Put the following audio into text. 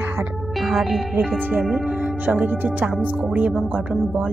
হার রেখেছি আমি, সঙ্গে কিছু চামচ, কড়ি এবং কটন বল।